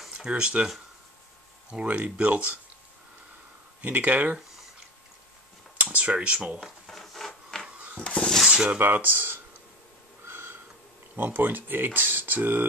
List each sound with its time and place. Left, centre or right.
0.1 s speech: right
1.9 s speech: right
3.8 s speech: right
5.9 s speech: right
6.9 s wood: centre
8.0 s a sound: left
8.7 s speech: right
10.2 s snort: right
11.1 s speech: right